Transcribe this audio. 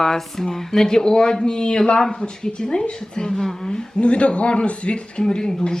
Класні. На діодні лампочки. Ті знаєш, що це? Ну він так гарно світить, таким рівнем дуже.